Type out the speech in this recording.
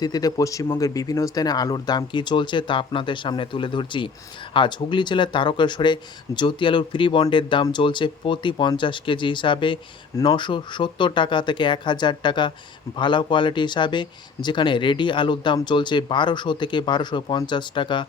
পরিস্থিতিতে পশ্চিমবঙ্গের বিভিন্ন স্থানে আলুর দাম কী চলছে তা আপনাদের সামনে তুলে ধরছি। আজ হুগলি জেলার তারকেশ্বরে জ্যোতি আলুর ফ্রি বন্ডের দাম চলছে প্রতি 50 কেজি হিসাবে 970 টাকা থেকে 1000 টাকা ভালো কোয়ালিটি হিসাবে, যেখানে রেডি আলুর দাম চলছে 1200 থেকে 1250 টাকা।